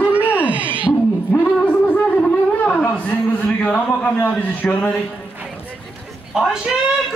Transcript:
Benim kızımız nerede biliyor musun? Bakalım sizin kızı bir gören bakalım ya, biz hiç görmedik. Ayşe!